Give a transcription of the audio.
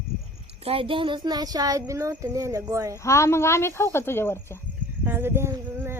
काय ध्यानच नाही, शाळेत बी नव्हतं नेल्या गोळ्या. हा, मग आम्ही खाऊ का तुझ्यावरच्या? अगं, ध्यानच नाही.